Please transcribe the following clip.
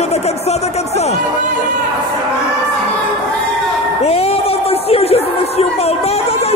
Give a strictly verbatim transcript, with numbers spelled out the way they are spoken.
До конца, до конца. О, он почти сейчас почти упал. Да, да, да.